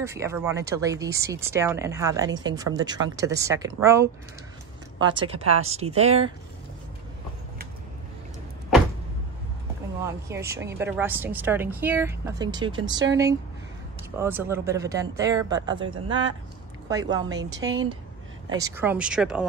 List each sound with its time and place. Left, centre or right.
0.0 s speech: centre
10.2 s speech: centre
12.9 s speech: right
14.1 s speech: centre
16.9 s speech: centre